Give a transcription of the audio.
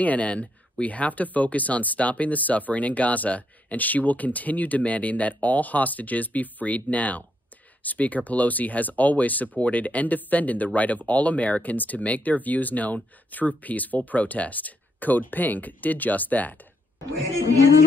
CNN, we have to focus on stopping the suffering in Gaza, and she will continue demanding that all hostages be freed now. Speaker Pelosi has always supported and defended the right of all Americans to make their views known through peaceful protest. Code Pink did just that.